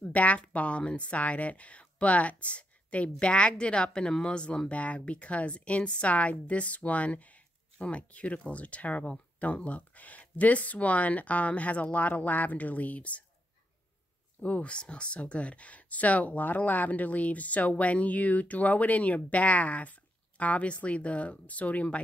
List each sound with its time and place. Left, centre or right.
0.0 s speech: left
14.4 s speech: left